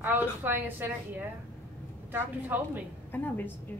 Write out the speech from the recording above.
I was playing a center. Yeah. The doctor told me. I know, but you're